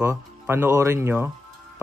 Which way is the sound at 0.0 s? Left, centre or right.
Centre.